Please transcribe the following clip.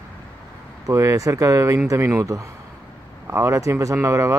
Pues cerca de 20 minutos. Ahora estoy empezando a grabar.